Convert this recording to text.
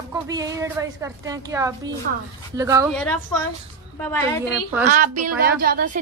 आपको भी यही एडवाइस करते हैं कि आप भी लगाओ। ये रहा first papaya tree, आप भी लगाओ ज्यादा से।